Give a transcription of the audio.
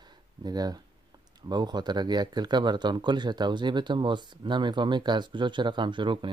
دیگه. به او خاطر اگه یک کلکه براتان کلش توضیح بتم، باز نمی‌فهمی که از کجا چه رقم شروع کنیم.